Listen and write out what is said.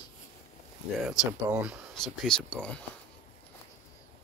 Yeah, it's a bone. It's a piece of bone.